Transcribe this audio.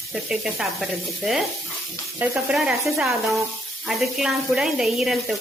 தொட்டுக்கிட்டு சாப்பிட்றதுக்கு. அதுக்கப்புறம் ரச சாதம், அதுக்கெலாம் கூட இந்த ஈரல் தொக்கு.